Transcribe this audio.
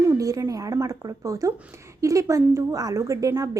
ನೀವು ನೀರನ್ನು ಆ್ಯಡ್ ಮಾಡ್ಕೊಳ್ಬೋದು. ಇಲ್ಲಿ ಬಂದು ಆಲೂಗಡ್ಡೆನ.